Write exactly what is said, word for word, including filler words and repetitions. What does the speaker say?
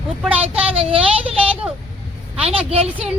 ఇప్పుడైతే అది ఏది లేదు. ఆయన గెలిచిండు.